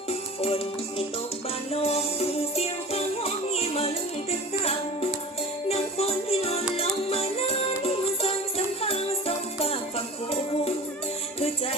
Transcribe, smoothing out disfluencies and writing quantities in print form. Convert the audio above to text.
ฝนที่ตกบ้านน้องเสียงฟ้าฮ้องอีมาลึงแต่สั่ง น้ำฝนที่หล่นลงมานั้น มาสองสามทางสองฝากฝั่งโขง คือใจ